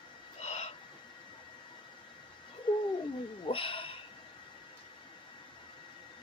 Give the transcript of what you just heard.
Ooh.